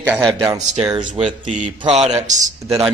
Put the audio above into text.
I have downstairs with the products that I